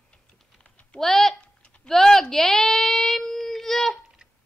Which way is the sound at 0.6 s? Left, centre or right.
Left.